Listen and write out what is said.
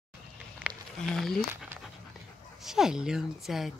הלו, שלום צד.